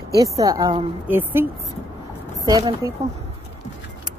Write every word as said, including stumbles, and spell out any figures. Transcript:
It's a, um, it seats seven people.